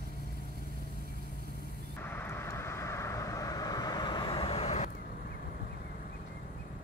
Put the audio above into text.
(no speech)